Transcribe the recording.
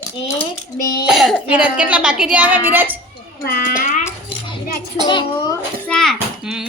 એક, બે. ચાલો વિરાજ, કેટલા બાકી રહ્યા હવે વિરાજ? 5, 6, 7.